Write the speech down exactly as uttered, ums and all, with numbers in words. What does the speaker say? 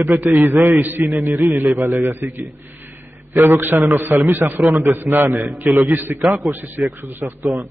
Βλέπετε, οι ιδέες είναι εν ειρήνη, λέει η Παλαιά Διαθήκη. Έδοξαν εν οφθαλμοίς αφρόνονται θνάνε και λογίστη κάκος εις η έξοδος αυτών.